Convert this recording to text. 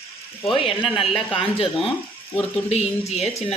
இப்போது எண்ணெய் நல்லா காஞ்சதும் ஒரு துண்டு இஞ்சியை சின்ன